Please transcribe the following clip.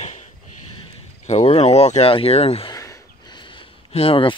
So we're going to walk out here and yeah, we're going to